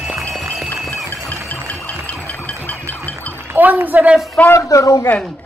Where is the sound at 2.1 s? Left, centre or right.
Left.